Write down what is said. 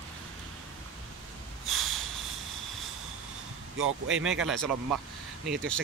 Joo, kun ei meikäläisellä ole niin, että jos se